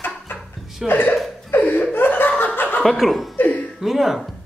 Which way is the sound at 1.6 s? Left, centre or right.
Left.